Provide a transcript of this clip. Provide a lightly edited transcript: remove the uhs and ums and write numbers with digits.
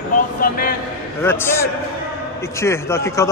Evet. 2 dakikada.